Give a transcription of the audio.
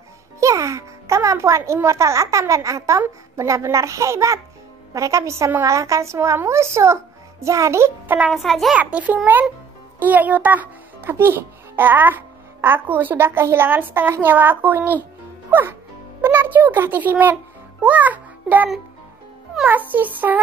Ya, kemampuan Immortal Atom dan Atom benar-benar hebat. Mereka bisa mengalahkan semua musuh. Jadi tenang saja ya TV Man. Iya Yuta, tapi ya aku sudah kehilangan setengah nyawaku ini. Wah, benar juga TV Man. Wah, dan masih sangat.